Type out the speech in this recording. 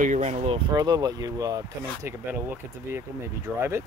You ran a little further, let you come in and take a better look at the vehicle, maybe drive it.